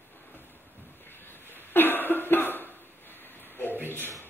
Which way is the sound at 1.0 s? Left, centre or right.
Left.